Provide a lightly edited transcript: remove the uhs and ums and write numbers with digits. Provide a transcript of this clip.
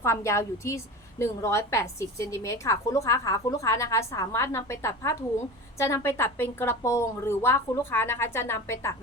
ความยาวอยู่ที่ 180เซนติเมตรค่ะ คุณลูกค้าขาคุณลูกค้านะคะ สามารถนำไปตัดผ้าถุง จะนำไปตัดเป็นกระโปรง หรือว่าคุณลูกค้านะคะ จะนำไปตัด